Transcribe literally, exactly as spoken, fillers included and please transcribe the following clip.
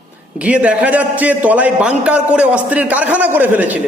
গিয়ে দেখা যাচ্ছে তলায় বাংকার করে অস্ত্রের কারখানা করে ফেলেছিলেন।